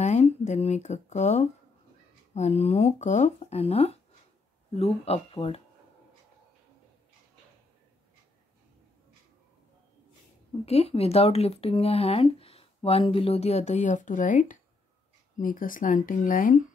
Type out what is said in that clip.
Line, then make a curve, one more curve and a loop upward. Okay, without lifting your hand, one below the other you have to write. Make a slanting line.